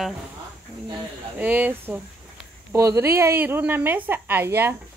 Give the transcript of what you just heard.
Eso. Podría ir una mesa allá.